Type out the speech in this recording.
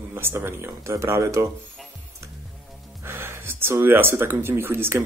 nastavený. Jo. To je právě to, co je asi takovým tím východiskem.